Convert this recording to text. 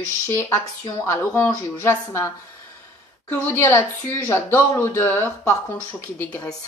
Chez Action à l'orange et au jasmin. Que vous dire là-dessus? J'adore l'odeur. Par contre, je trouve qu'il dégraisse.